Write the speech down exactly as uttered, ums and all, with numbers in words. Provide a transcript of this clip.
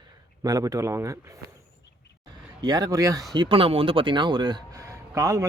மேலே போயிட்டு வரலாம் வாங்க. ஏறக்குறையா இப்போ நாம் வந்து பார்த்திங்கன்னா ஒரு கால் மலை.